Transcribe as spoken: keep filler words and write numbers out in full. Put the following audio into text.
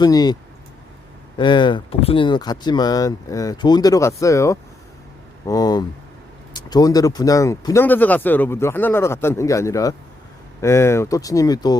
복순이, 예, 복순이는 갔지만, 예, 좋은 데로 갔어요. 어, 좋은 데로 분양, 분양돼서 갔어요, 여러분들. 하늘나라 갔다는 게 아니라. 예, 또치님이 또.